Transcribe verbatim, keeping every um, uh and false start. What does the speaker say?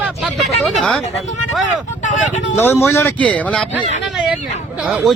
হ্যাঁ, না, ওই মহিলাটা কে? মানে আপনি, হ্যাঁ, ওই।